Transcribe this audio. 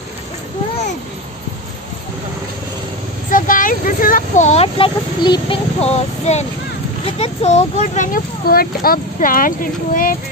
It's good. So guys, this is a pot like a sleeping person. It's so good when you put a plant into it.